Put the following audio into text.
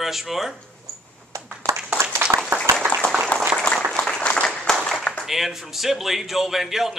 Rushmore. And from Sibley, Joel Van Geldner.